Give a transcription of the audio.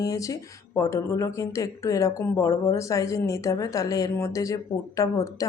নিয়েছি। পটলগুলো কিন্তু একটু এরকম বড় বড় সাইজের নিতে হবে, তাহলে এর মধ্যে যে পুরটা ভরতে।